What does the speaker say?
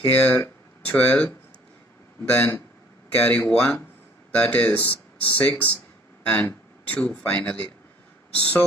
Here 12, then carry 1, that is 6, and 2 finally. So